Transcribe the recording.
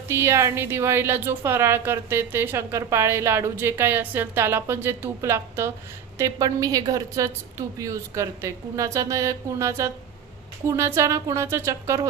ती आणि दिवाळीला जो फराळ करते ते शंकरपाळे, लाडू जे काही असेल त्याला पण जे तूप लागतं ते पण मी हे घरचंच तूप यूज करते. कुणाचा ना कुणाचा चक्कर.